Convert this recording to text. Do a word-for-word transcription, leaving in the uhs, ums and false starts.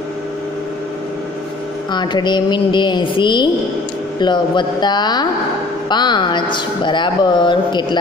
આઠડે મીંડે એંસી વત્તા પાંચ બરાબર કેટલા?